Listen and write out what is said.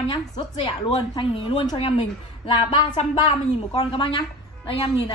Nhá, rất rẻ luôn, thanh lý luôn cho anh em mình là 330.000 một con các bác nhá. Đây anh em nhìn này.